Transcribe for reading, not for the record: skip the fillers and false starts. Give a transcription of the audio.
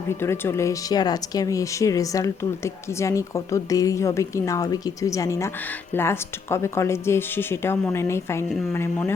ভিতরে চলে এসেছি। আর আজকে আমি এসে রেজাল্ট তুলতে কি জানি কত দেরি হবে কি না হবে কিছুই জানি না। লাস্ট কবে কলেজে এসেছি সেটাও মনে নেই, ফাইন মানে মনে।